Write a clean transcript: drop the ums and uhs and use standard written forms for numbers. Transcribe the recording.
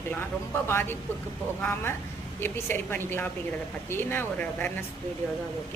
ரொம்ப பாதிப்புக்கு போகாமல் எப்படி சரி பண்ணிக்கலாம் அப்படிங்கிறத பற்றின ஒரு அவேர்னஸ் வீடியோ தான். ஓகே.